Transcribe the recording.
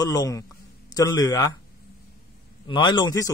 ลดลงจนเหลือ น้อยลงที่สุด